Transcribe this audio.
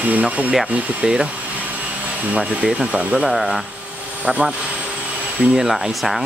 Nhìn nó không đẹp như thực tế đâu. Ngoài thực tế sản phẩm rất là bắt mắt. Tuy nhiên là ánh sáng.